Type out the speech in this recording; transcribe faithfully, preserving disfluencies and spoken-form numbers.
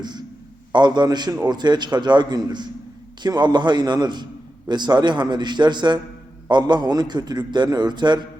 Aldanışın ortaya çıkacağı gündür. Kim Allah'a inanır ve salih amel işlerse Allah onun kötülüklerini örter.